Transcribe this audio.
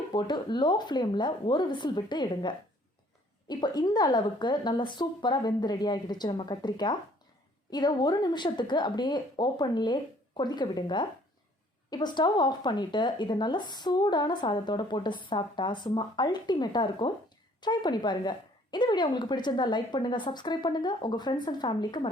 போட்டு லோ ஃப்ளேமில் ஒரு விசில் விட்டு எடுங்க. இப்போ இந்த அளவுக்கு நல்லா சூப்பராக வெந்து ரெடி ஆகிடுச்சு நம்ம கத்திரிக்காய். இதை ஒரு நிமிஷத்துக்கு அப்படியே ஓப்பன்லேயே கொதிக்க விடுங்க. இப்போ ஸ்டவ் ஆஃப் பண்ணிவிட்டு இதை நல்லா சூடான சாதத்தோடு போட்டு சாப்பிட்டா சும்மா அல்டிமேட்டாக இருக்கும். ட்ரை பண்ணி பாருங்கள். இந்த வீடியோ உங்களுக்கு பிடிச்சிருந்தா லைக் பண்ணுங்கள், சப்ஸ்கிரைப் பண்ணுங்கள், உங்கள் ஃப்ரெண்ட்ஸ் அண்ட் ஃபேமிலிக்கு.